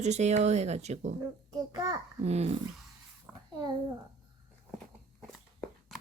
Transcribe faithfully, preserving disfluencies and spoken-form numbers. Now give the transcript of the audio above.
주세요 해가지고. 늑대가 음. 해요.